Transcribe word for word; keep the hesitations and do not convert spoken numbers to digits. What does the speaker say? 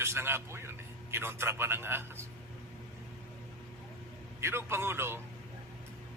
Diyos na nga po yun eh. Kinontra pa ng ahas. Ginoong Pangulo,